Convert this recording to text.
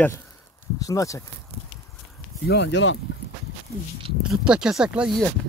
Gel. Şunu da çek. Yılan yılan. Tut da kesek la yiyek.